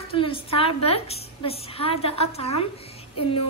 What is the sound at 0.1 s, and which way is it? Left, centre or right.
A woman's voice, centre.